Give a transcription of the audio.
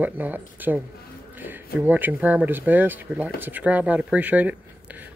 Whatnot. So if you're watching Primer Does Best, if you'd like to subscribe, I'd appreciate it.